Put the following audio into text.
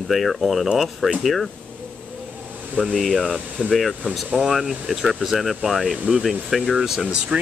Conveyor on and off right here. When the conveyor comes on, it's represented by moving fingers in the screen.